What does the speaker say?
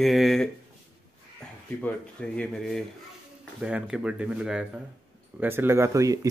ये happy birthday, ये मेरे बहन के बर्थडे में लगाया था। वैसे लगा था ये।